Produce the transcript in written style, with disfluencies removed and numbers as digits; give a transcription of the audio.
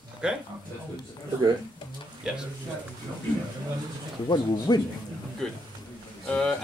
Okay? Okay. Yes. The one will win. Good.